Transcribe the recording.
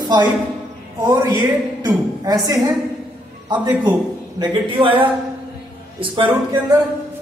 5 और ये 2 ऐसे हैं। अब देखो नेगेटिव आया स्क्वायर रूट के अंदर।